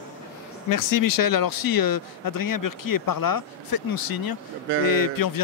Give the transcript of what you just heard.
Merci Michel. Alors si Adrien Burki est par là, faites-nous signe et puis on vient.